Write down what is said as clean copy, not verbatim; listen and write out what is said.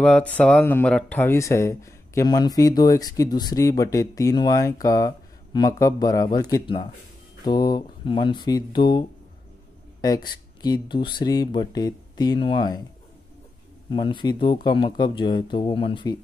बाद सवाल नंबर 28 है कि मनफी 2x की दूसरी बटे 3y का मकब बराबर कितना। तो मनफी 2x की दूसरी बटे 3y, मनफी 2 का मकब जो है तो वो मनफी।